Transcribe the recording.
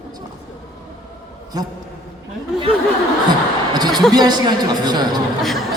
자, 얍. 아, 저 준비할 시간 좀 주셔야죠.